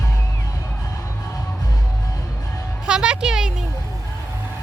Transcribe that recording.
थांबा की वहिनी.